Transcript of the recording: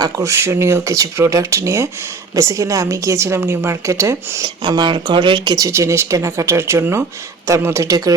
আকর্ষণীয় কিছু প্রোডাক্ট নিয়ে। বেসিক্যালি আমি গিয়েছিলাম নিউ মার্কেটে আমার ঘরের কিছু জিনিস কেনাকাটার জন্য, তার মধ্যে।